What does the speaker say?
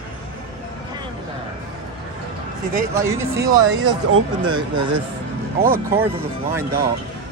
See, they like you can see like he just opened this, all the cars are just lined up.